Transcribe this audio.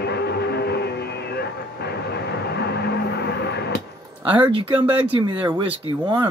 I heard you come back to me there, Whiskey 1.